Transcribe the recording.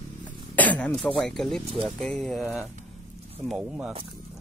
Nãy mình có quay cái clip về cái mũ mà.